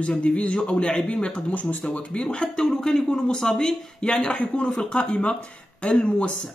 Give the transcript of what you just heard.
Deuxième division او لاعبين ما يقدموش مستوى كبير، وحتى ولو كان يكونوا مصابين يعني راح يكونوا في القائمة الموسعه.